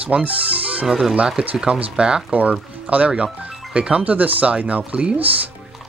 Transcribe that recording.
Once another Lakitu comes back, or... Oh, there we go. Okay, come to this side now, please.